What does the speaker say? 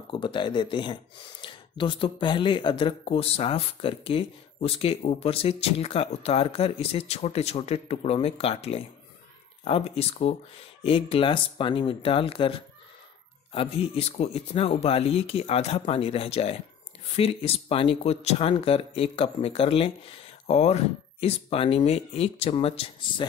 आपको बताए देते हैं। दोस्तों, पहले अदरक को साफ करके उसके ऊपर से छिलका उतार कर इसे छोटे छोटे टुकड़ों में काट लें। अब इसको एक गिलास पानी में डालकर अभी इसको इतना उबालिए कि आधा पानी रह जाए। फिर इस पानी को छान कर एक कप में कर लें और इस पानी में एक चम्मच।